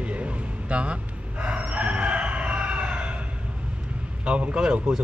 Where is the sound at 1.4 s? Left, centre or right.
Right.